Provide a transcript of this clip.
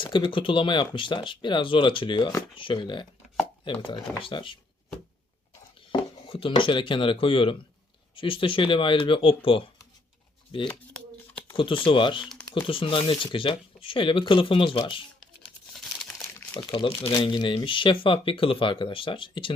Sıkı bir kutulama yapmışlar. Biraz zor açılıyor. Şöyle. Evet arkadaşlar. Kutumu şöyle kenara koyuyorum. Şu üstte şöyle bir ayrı bir Oppo bir kutusu var. Kutusundan ne çıkacak? Şöyle bir kılıfımız var. Bakalım rengi neymiş. Şeffaf bir kılıf arkadaşlar. İçinden